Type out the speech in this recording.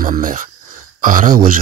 Ma mère. أرى وجه.